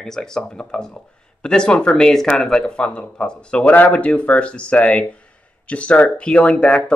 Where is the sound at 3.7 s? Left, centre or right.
Left.